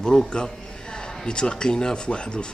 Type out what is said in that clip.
مبروكه اللي تلقينا في واحد.